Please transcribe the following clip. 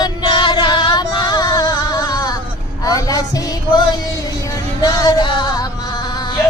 రామా, అలసిపోయి రామా.